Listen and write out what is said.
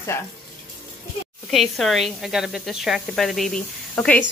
Okay, sorry, I got a bit distracted by the baby. Okay, so